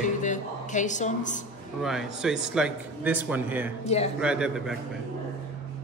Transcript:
The caissons. Right, so it's like this one here. Yeah. Right at the back there.